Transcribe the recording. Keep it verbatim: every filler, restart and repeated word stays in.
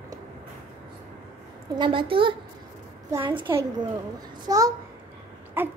Number two, plants can grow. So,